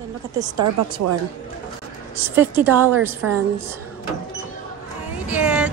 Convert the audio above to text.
And look at this Starbucks one. It's $50, friends. It's